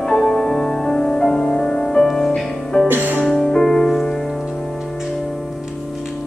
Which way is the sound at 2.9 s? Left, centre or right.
Right.